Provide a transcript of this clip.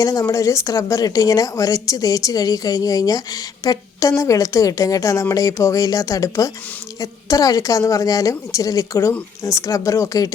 ഇങ്ങനെ നമ്മുടെ ഒരു സ്ക്രബ്ബർ ഇട്ട് ഇങ്ങനെ ഉരച്ച് തേച്ച് കഴുകി കഴിഞ്ഞ് കഴിഞ്ഞാൽ പെട്ടെന്ന് വെളുത്ത് കിട്ടും കേട്ടോ. നമ്മുടെ ഈ പുകയില്ലാത്ത അടുപ്പ് എത്ര അഴുക്കാന്ന് പറഞ്ഞാലും ഇച്ചിരി ലിക്വിഡും സ്ക്രബ്ബറും ഒക്കെ ഇട്ട്.